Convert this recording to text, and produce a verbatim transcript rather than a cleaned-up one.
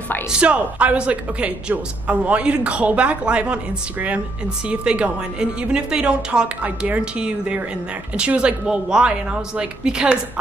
Fight. So I was like, okay, Jules, I want you to go back live on Instagram and see if they go in. And even if they don't talk, I guarantee you they're in there. And she was like, well, why? And I was like, because